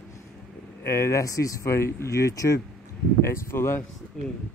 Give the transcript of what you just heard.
This is for YouTube. It's for this.